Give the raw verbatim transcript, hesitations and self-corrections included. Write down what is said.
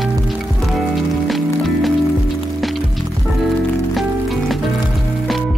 (no speech)